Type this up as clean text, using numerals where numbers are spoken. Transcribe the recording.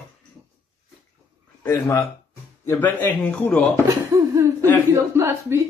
Echt maar, je bent echt niet goed hoor. Echt. Dat must be.